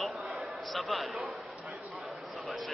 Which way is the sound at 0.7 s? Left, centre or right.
Centre.